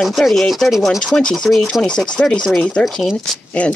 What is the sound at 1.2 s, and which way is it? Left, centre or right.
Speech, centre.